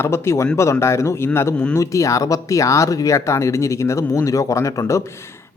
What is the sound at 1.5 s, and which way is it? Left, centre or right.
Speech, centre.